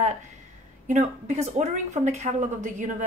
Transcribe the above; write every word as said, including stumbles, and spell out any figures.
You know, because ordering from the catalog of the universe